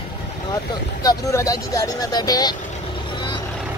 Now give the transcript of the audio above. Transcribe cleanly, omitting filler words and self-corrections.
हाँ तो कबरू राजा की गाड़ी में बैठे हैं।